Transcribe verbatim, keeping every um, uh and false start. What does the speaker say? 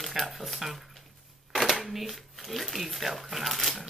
Look out for some pretty unique lippies that'll come out soon.